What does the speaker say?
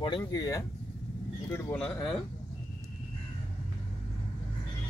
உடங்கிக்குவியா விட்டுட்டு போனா?